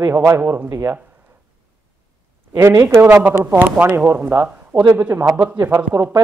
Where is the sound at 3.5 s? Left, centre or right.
Right.